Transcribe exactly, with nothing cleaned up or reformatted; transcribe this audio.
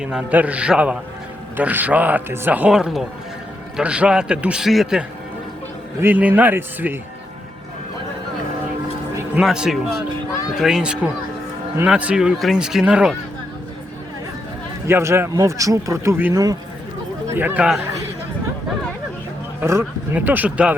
Держава держати за горло, держати, дусити вільний нарід свій, націю, українську націю і український народ. Я вже мовчу про ту війну, яка р- не то що давить.